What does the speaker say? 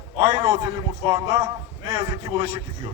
Aynı otelin mutfağında ne yazık ki bulaşık yıkıyor.